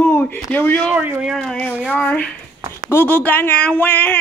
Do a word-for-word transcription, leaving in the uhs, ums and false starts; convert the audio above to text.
Here we are, here we are, here we are. Google Gaga.